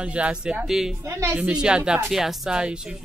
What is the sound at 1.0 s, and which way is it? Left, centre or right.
Speech, right.